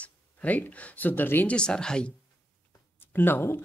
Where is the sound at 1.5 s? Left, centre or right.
Centre.